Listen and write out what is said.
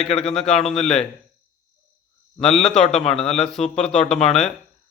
കിടക്കുന്ന കാണുന്നില്ലേ? നല്ല തോട്ടമാണ്, നല്ല സൂപ്പർ തോട്ടമാണ്.